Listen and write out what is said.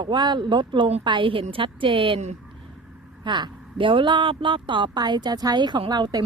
ว่าลดลงไปเห็นชัดเจน ค่ะ เดี๋ยวรอบต่อไปจะใช้ของเราเต็ม